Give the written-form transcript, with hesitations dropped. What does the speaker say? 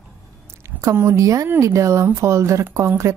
Kemudian di dalam folder concrete.